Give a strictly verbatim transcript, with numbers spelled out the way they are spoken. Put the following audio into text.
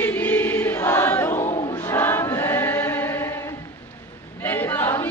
Dira donc jamais. Mais parmi